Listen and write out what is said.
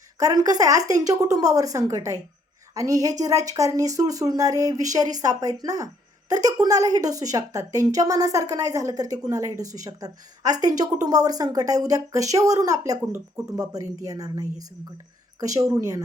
कारण कसं आहे, आज त्यांच्या कुटुंबावर संकट आहे आणि हे जे राजकारणी सुळसुळणारे विषारी साप आहेत ना, तर ते कुणालाही डसू शकतात. त्यांच्या मनासारखं नाही झालं तर ते कुणालाही डसू शकतात. आज त्यांच्या कुटुंबावर संकट आहे, उद्या कशावरून आपल्या कुटुंबापर्यंत येणार नाही हे संकट, कशावरून येणार?